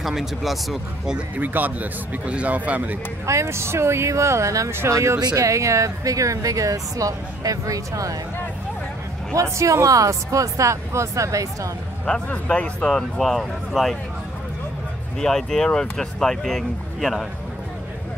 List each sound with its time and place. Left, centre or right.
0.0 s speech: centre
1.4 s speech: right
3.3 s speech: right
4.6 s speech: right
5.2 s speech: right
9.3 s speech: right
12.1 s speech: centre
12.8 s speech: centre
15.1 s speech: centre